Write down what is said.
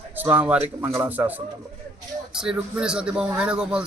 స్వామివారికి మంగళాశాసనాలు. శ్రీ రుక్మిణి సత్యభామ వేణుగోపాల.